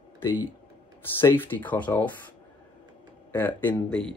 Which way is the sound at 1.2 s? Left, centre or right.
Centre.